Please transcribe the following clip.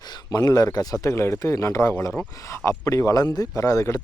மண்ணில் இருக்க சத்துக்களை எடுத்து நன்றாக வளரும். அப்படி வளர்ந்து பிறகு அதுக்கடுத்து.